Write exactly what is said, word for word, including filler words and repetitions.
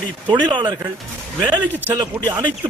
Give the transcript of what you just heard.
தொழிலாளர்கள், வேலைக்கு செல்லக்கூடிய அனைத்து.